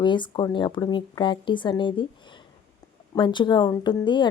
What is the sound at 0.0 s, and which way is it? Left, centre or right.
Speech, centre.